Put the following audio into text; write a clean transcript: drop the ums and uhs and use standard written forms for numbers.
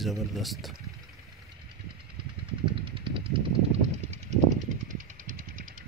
زبردست۔